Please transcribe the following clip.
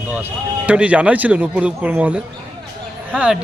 আছে। বিষয়টি জানাইছিলেন উপর উপর মহলে? হ্যাঁ।